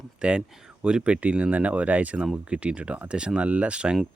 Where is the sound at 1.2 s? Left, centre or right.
Right.